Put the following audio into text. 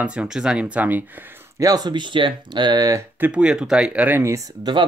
Francją, czy za Niemcami. Ja osobiście typuję tutaj remis 2.